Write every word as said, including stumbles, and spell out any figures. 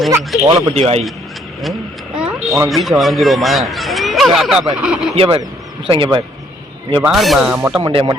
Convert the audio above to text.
ஓலைப்பட்டி வாய். ம்? உனக்கு பீச்சை வரைஞ்சிருவோமா? இங்க அக்கா பாரு, இங்கே பாரு, நிமிஷம் இங்கே பாரு, இங்கே பாருமா. மொட்டை மண்டையை மொட்டை.